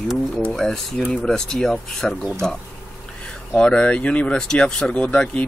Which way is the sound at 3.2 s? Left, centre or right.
Centre.